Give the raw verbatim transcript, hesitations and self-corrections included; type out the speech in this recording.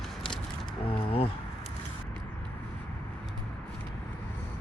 Oo.